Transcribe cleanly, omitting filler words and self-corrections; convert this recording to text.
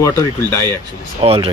Water, it will die actually, sir. All right.